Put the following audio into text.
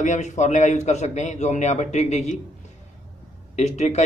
अभी हम इस फॉर्मूले का यूज कर सकते हैं जो हमने यहाँ पर ट्रिक देखी, इस ट्रिक का।